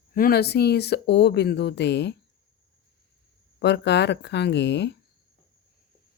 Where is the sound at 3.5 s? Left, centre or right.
Left.